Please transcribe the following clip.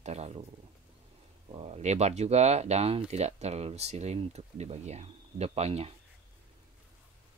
Terlalu lebar juga dan tidak terlalu slim untuk di bagian depannya.